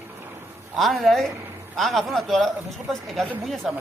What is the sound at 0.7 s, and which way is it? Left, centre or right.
Speech, centre.